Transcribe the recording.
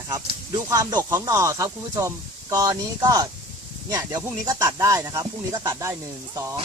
ครับดูความดกของหน่อครับคุณผู้ชมกอนี้ก็ เนี่ยเดี๋ยวพรุ่งนี้ก็ตัดได้นะครับพรุ่งนี้ก็ตัดได้1 2